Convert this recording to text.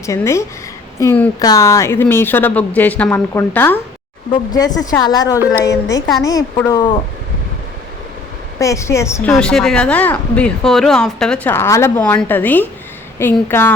ఇంకా ఇది మీషోలో బుక్ చేసినాం అనుకుంటా. బుక్ చేసి చాలా రోజులు అయ్యింది, కానీ ఇప్పుడు పేస్ట్ చేస్తున్నాను. చూసిర్రు కదా, బిఫోర్ ఆఫ్టర్ చాలా బాగుంటుంది. ఇంకా.